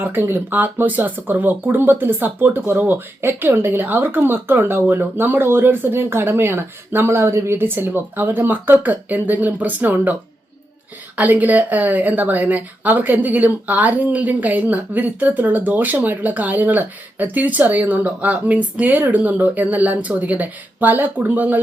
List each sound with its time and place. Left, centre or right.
0.0 s speech: right
11.2 s speech: right